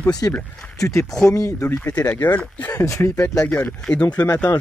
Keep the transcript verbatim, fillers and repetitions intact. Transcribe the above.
Possible. Tu t'es promis de lui péter la gueule, tu lui pètes la gueule. Et donc le matin,